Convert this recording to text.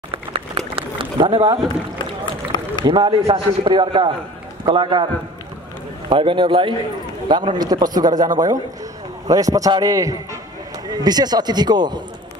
धन्यवाद हिमाली सांस्कृतिक परिवारका कलाकार भाइ बहिनीहरूलाई राम्रो नृत्य प्रस्तुत गरेर जानुभयो। र यस पछाडि विशेष अतिथिको।